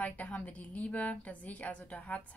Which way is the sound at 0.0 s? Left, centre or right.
Left.